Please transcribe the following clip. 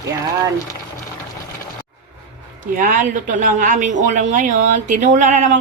Yan. Yan, luto na ang aming ulam ngayon. Tinula na naman.